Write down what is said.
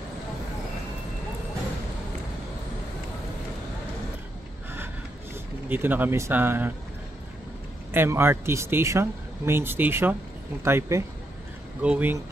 Dito na kami sa MRT station, main station in Taipei, going.